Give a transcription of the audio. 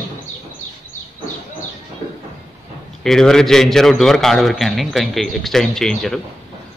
ఏడు వరకు చేయించారు, వుడ్ వర్క్ ఆడ వరకే అండి, ఇంకా ఎక్స్ట్రా ఏం చేయించారు.